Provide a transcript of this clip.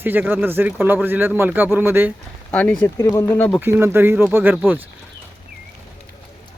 श्रीचक्रात nursery, Kolhapur जिल्ह्यात मलकापूरमध्ये आणि शेतकरी बंधूंना बुकिंगनंतर ही रोपं घरपोच.